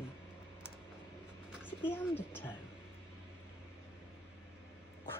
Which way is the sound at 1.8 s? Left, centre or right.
Centre.